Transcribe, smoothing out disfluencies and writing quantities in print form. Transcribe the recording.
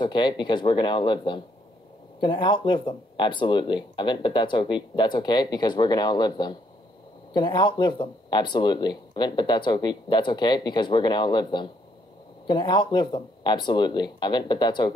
Okay because we're going to outlive them. Going to outlive them. Absolutely. Haven't, but that's okay. That's okay because we're going to outlive them. Going to outlive them. Absolutely. Haven't, but that's okay. That's okay because we're going to outlive them. Going to outlive them. Absolutely. Haven't, but that's okay.